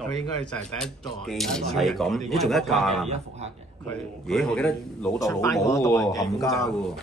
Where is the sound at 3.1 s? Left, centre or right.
Right.